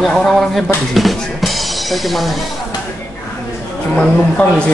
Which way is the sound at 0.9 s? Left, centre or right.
Centre.